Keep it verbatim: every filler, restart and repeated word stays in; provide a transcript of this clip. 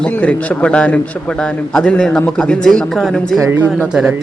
നമുക്ക് രക്ഷപ്പെടാനും അതിൽ നിന്ന് നമുക്ക് വിജയിക്കാനും കഴിയുന്ന തരത്തിൽ.